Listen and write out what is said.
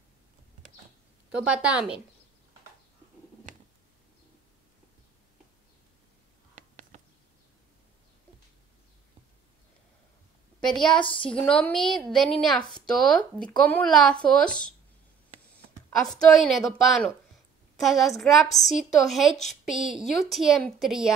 Το πατάμε. Παιδιά, συγγνώμη, δεν είναι αυτό, δικό μου λάθος. Αυτό είναι εδώ πάνω. Θα σας γράψει το HP UTM3.